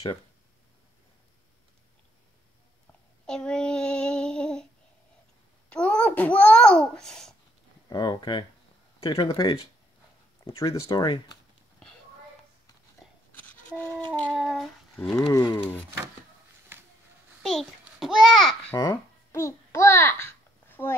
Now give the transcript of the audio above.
Ship. Too close. Oh, okay. Okay, turn the page. Let's read the story. Ooh. Big black. Huh? Big black.